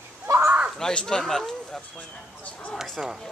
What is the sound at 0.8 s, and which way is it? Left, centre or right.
Speech, centre.